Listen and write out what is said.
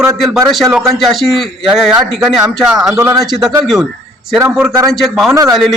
बऱ्याचशा लोकांची अशी या ठिकाणी आमच्या आंदोलनाची दखल घेऊन श्रीरामपूरकरांची एक भावना झालेली.